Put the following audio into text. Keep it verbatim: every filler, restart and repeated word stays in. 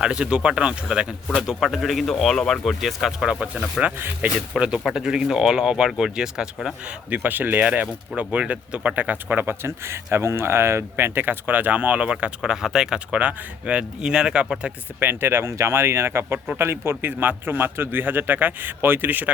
আর হচ্ছে দোপাট্টার অংশটা দেখেন, পুরো দোপাট্টা জুড়ে কিন্তু all over gorgeous কাজ করা পাচ্ছেন আপনারা। এই যে পুরো দোপাট্টা জুড়ে কিন্তু all over gorgeous কাজ করা, দুই পাশে লেয়ার এবং পুরো বডিটা দোপাট্টা কাজ করা পাচ্ছেন এবং প্যান্টে কাজ করা, জামা অল ওভার কাজ করা, হাতায় কাজ করা, ইনারের কাপড় থাকতেছে প্যান্টের এবং জামার ইনার কাপড়। Totally four piece মাত্র মাত্র দুই হাজার টাকায়, পঁয়ত্রিশশো টাকা।